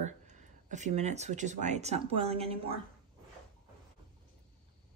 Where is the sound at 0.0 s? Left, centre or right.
Centre.